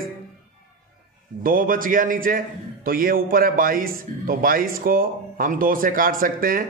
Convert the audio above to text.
2 बच गया नीचे, तो ये ऊपर है 22, तो 22 को हम 2 से काट सकते हैं।